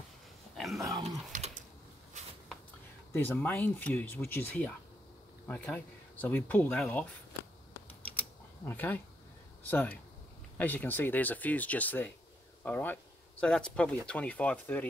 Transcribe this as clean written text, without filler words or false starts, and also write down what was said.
And there's a main fuse which is here. Okay, so we pull that off. Okay, so as you can see, there's a fuse just there. All right, so that's probably a 25, 30